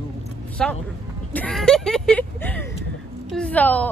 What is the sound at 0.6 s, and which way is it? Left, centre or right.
A woman's voice, centre.